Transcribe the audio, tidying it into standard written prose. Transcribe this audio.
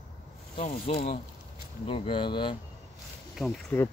Там зона другая, да. Там скоро.